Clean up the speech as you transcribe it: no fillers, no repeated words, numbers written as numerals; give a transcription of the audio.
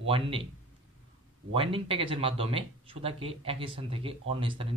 Winding. Winding প্যাকেজের মাধ্যমে সুতাকে এক স্থান থেকে অন্য স্থানে।